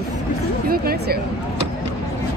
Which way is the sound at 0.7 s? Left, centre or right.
Right.